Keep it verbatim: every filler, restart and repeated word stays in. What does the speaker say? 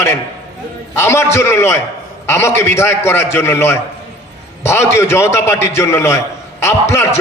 পারেন। আমার জন্য নয়, আমাকে বিধায়ক করার জন্য নয়, ভারতীয় জনতা পার্টির জন্য নয়, আপনার।